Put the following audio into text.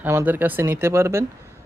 আমাদের কাছে নিতে পারবেন।